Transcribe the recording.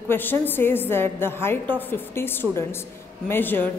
Question says that the height of 50 students measured.